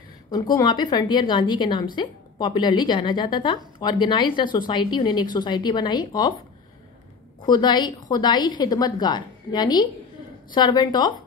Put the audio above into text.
उनको वहाँ पे फ्रंटियर गांधी के नाम से पॉपुलरली जाना जाता था। Organised a society, उन्होंने एक सोसाइटी बनाई ऑफ खुदाई खिदमतगार, यानी सर्वेंट ऑफ।